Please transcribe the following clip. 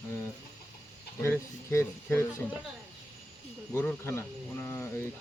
খেরেছিন গরুর খানা ওনা।